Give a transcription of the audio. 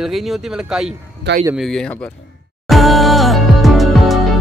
नहीं होती, मतलब काई काई जमी हुई है यहाँ पर।